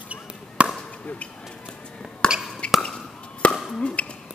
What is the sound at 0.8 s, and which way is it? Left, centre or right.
Chop, left.